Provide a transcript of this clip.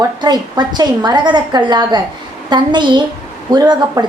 ஒற்றை பச்சை மரகதக் கல்லாக தன்னையே உருவகப்படுத்தி.